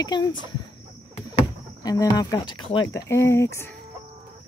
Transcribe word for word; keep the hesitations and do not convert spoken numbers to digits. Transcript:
Chickens. And then I've got to collect the eggs.